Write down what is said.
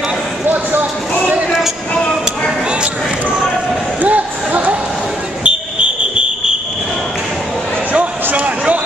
Sean.